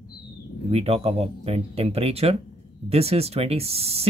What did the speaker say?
We talk about temperature. This is 26.